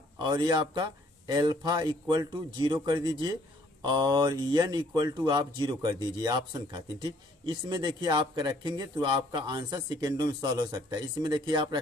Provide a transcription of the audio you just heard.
और ये आपका alpha equal to 0 कर दीजिए और N equal to आप 0 कर दीजिए ऑप्शन खातिर, ठीक। इसमें देखिए आप रखेंगे तो आपका आंसर सेकेंडों में सॉल्व हो सकता है। इसमें देखिए आप।